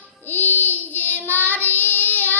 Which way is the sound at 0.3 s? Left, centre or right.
Left.